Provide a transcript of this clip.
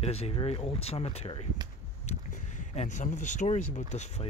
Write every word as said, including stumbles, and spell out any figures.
It is a very old cemetery. And some of the stories about this place.